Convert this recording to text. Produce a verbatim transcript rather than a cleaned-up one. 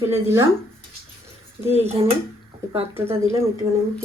ফেলে দিলাম, দিয়ে এইখানে এই পাত্রটা দিলাম, একটুখানি আমি।